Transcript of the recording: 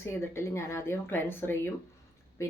ചെയ്തിട്ടില്ല. ഞാൻ ആദ്യം ക്ലെൻസർ ചെയ്യും.